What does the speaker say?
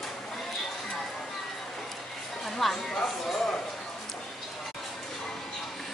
หวานหวาน